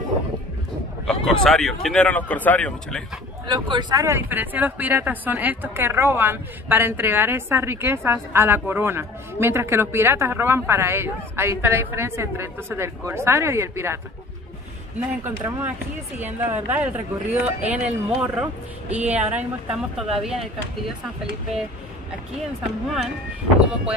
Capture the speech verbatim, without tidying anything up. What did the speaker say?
Los corsarios. ¿Quiénes eran los corsarios, Michelle? Los corsarios, a diferencia de los piratas, son estos que roban para entregar esas riquezas a la corona, mientras que los piratas roban para ellos. Ahí está la diferencia entre entonces del corsario y el pirata. Nos encontramos aquí siguiendo, ¿verdad?, el recorrido en el Morro, y ahora mismo estamos todavía en el Castillo de San Felipe, aquí en San Juan. Como pueden